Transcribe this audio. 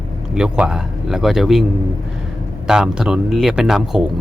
เลี้ยวขวาแล้วก็จะวิ่ง ตามถนนเลียบแม่น้ำโขง